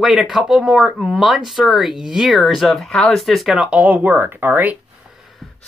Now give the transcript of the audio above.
Wait a couple more months or years of how is this gonna all work, alright?